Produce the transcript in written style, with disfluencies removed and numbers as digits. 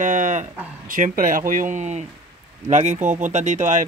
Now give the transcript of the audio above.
Siyempre, ako yung laging pumupunta dito ay.